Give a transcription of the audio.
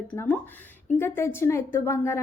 పెట్టినాము. ఇంకా తెచ్చిన ఎత్తు బంగారం.